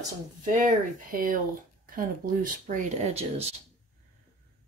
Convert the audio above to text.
Some very pale kind of blue sprayed edges.